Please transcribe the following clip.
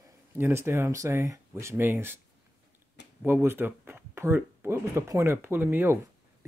You understand what I'm saying? Which means, what was the point of pulling me over?